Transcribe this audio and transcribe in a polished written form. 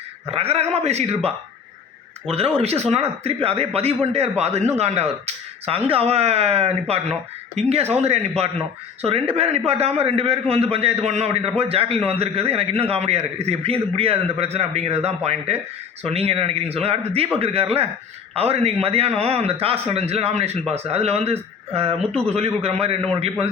ரகரகமாக பேசிகிட்டு இருப்பா. ஒரு தடவை ஒரு விஷயம் சொன்னாலும் திருப்பி அதே பதிவு பண்ணிட்டே இருப்பா. அது இன்னும் காண்டாகுது. ஸோ அங்கே அவ நிப்பாட்டணும், இங்கே சௌந்தர்யா நிப்பாட்டணும். ஸோ ரெண்டு பேரும் நிப்பாட்டாமல் ரெண்டு பேருக்கும் வந்து பஞ்சாயத்து பண்ணணும் அப்படின்றப்போ ஜாக்லின் வந்திருக்கிறது எனக்கு இன்னும் காமெடியாக இருக்குது. இது எப்படியும் இது முடியாது இந்த பிரச்சனை அப்படிங்கிறது தான் பாயிண்ட்டு. ஸோ நீங்கள் என்ன நினைக்கிறீங்க சொல்லுங்கள். அடுத்து தீபக் இருக்கார்ல, அவர் இன்றைக்கி மதியானம் அந்த டாஸ்க் நடந்துச்சுல, நாமினேஷன் பாஸ், அதில் வந்து முத்துக்கு சொல்லிக் கொடுக்குற மாதிரி 2-3 கிளிப் வந்து.